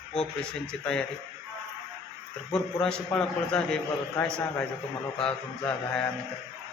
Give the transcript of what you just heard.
ऑपरेशनची तयारी. तर भरपूर अशी पळापळ झाली बघा, काय सांगायचं तुम्हाला का, अजून जागा आहे आम्ही तर.